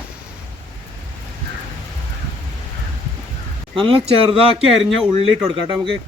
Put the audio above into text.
നല്ല ചെറുതാക്കി അരിഞ്ഞ ഉള്ളി ഇട്ട് കൊടുക്കാം കേട്ടോ നമുക്ക്.